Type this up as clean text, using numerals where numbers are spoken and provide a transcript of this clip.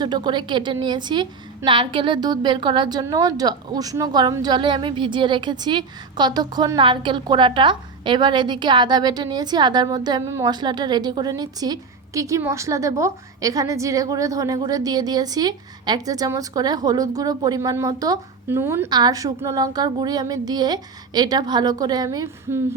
ছোটো করে কেটে নিয়েছি। নারকেলের দুধ বের করার জন্য উষ্ণ গরম জলে আমি ভিজিয়ে রেখেছি কতক্ষণ নারকেল কোড়াটা। এবার এদিকে আদা বেটে নিয়েছি। আদার মধ্যে আমি মশলাটা রেডি করে নিচ্ছি। কি কি মশলা দেব? এখানে জিরে গুঁড়ো, ধনে গুঁড়ো দিয়ে দিয়েছি 1 চা চামচ করে, হলুদ গুঁড়ো পরিমাণ মতো, নুন আর শুকনো লঙ্কার গুঁড়ি আমি দিয়ে এটা ভালো করে আমি।